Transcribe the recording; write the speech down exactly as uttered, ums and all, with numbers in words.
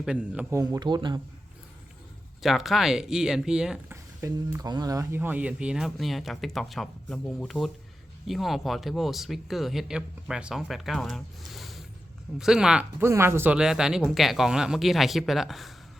เป็นลำโพงบลูทูธนะครับ จากค่าย อี แอนด์ พี ฮะเป็นของอะไรวะ ยี่ห้อ อี แอนด์ พี นะครับเนี่ยจาก TikTok Shop ลำโพงบลูทูธยี่ห้อ Portable Speaker เอช เอฟ แปดสองแปดเก้า นะครับ ซึ่งมาเพิ่งมาสดๆเลย แต่อันนี้ผมแกะกล่องแล้ว เมื่อกี้ถ่ายคลิปไปแล้ว